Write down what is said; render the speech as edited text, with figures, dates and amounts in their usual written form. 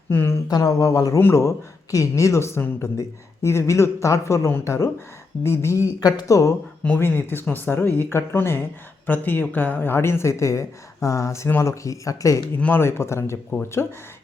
తన వాళ్ళ రూమ్లోకి నీళ్ళు వస్తూ ఉంటుంది. ఇది వీళ్ళు థర్డ్ ఫ్లోర్లో ఉంటారు. ఈ కట్తో మూవీని తీసుకుని వస్తారు. ఈ కట్లోనే ప్రతి ఒక్క ఆడియన్స్ అయితే సినిమాలోకి అట్లే ఇన్వాల్వ్ అయిపోతారని చెప్పుకోవచ్చు.